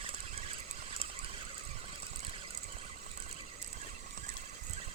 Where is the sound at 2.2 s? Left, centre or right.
Right.